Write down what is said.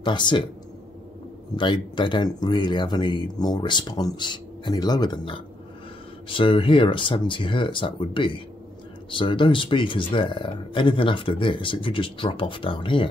That's it. They don't really have any more response any lower than that. So here at 70 hertz that would be. So those speakers there, anything after this, it could just drop off down here.